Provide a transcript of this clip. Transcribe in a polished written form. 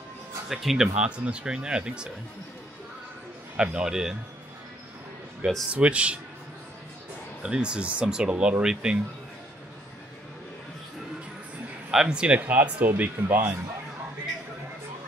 Is that Kingdom Hearts on the screen there? I think so. I have no idea. We got Switch. I think this is some sort of lottery thing. I haven't seen a card store be combined.